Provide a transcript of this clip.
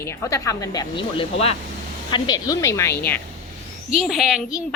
เนี่ยเขาจะทำกันแบบนี้หมดเลยเพราะว่าคันเบ็ดรุ่นใหม่ๆเนี่ย ยิ่งแพงยิ่ง